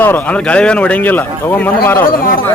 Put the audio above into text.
ಅವ್ರು ಅಂದ್ರೆ ಗಳಿವೇನು ಹೊಡೆಯಂಗಿಲ್ಲ, ತಗೊಂಬಂದು ಮಾರೋರು.